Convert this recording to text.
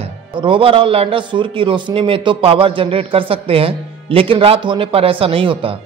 Rover और lander सूर्य की रोशनी में तो पावर जनरेट कर सकते हैं, लेकिन रात होने पर ऐसा नहीं होता।